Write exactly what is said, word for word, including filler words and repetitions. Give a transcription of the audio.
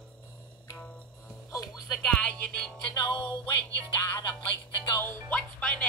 Who's the guy you need to know when you've got a place to go? What's my name?